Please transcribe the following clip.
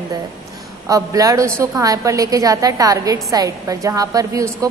अंदर। और ब्लड उसको कहाँ पर लेके जाता है? टारगेट साइट पर, जहाँ पर भी उसको।